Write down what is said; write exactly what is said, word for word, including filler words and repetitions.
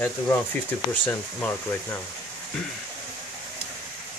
At around fifty percent mark right now.